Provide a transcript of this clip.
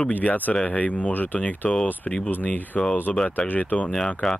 Byť viaceré, hej, môže to niekto z príbuzných zobrať tak, že je to nejaká